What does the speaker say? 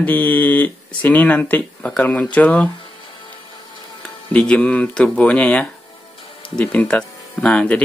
Di sini nanti bakal muncul di game turbonya ya, di pintas. Nah, jadi